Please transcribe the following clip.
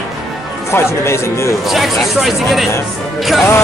Quite an amazing move. Jaxis tries to get it.